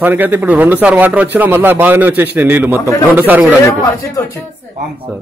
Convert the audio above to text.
దానికైతే ఇప్పుడు 2 సార్లు వాటర్ వచ్చినా మళ్ళీ బాగానే వచ్చేసినాయి నీళ్లు మొత్తం 2 సార్లు కూడా మీకు. పరిస్థితి వచ్చింది.